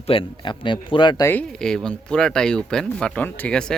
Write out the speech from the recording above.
Open, আপনি পুরাটাই এবং পুরাটাই ওপেন বাটন, ঠিক আছে।